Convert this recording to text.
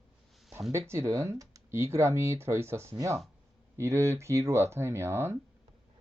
단백질은 2g이 들어있었으며 이를 비율로 나타내면.